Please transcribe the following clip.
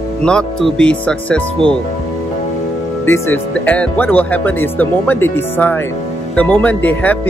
not to be successful. And what will happen is the moment they decide, the moment they have